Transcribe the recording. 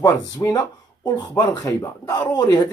الأخبار الزوينة والاخبار الخايبة ضروري. هاد.